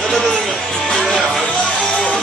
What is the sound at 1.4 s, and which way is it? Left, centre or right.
Music, left.